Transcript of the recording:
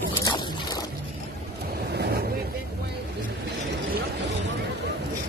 Went that way, then it came. Yep, go one right there.